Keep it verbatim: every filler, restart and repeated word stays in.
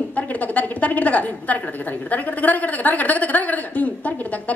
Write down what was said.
తరిగిడతక తరిగిడ తరిగిడతక. ధీం తరికిడతక తరికిడ తరికిడతక తరికిడతక తరికిడతక తరికిడతక. ధీం తరిగిడతక.